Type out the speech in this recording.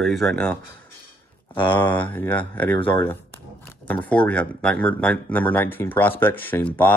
Rays right now. Yeah, Eddie Rosario. Number 4, we have number 19 prospect, Shane Baz.